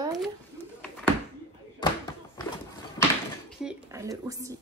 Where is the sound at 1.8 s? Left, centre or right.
Centre.